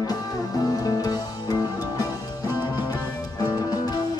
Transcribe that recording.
(no speech)